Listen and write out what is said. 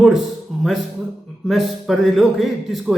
Boards mess పరిధిలోకి తీసుకు.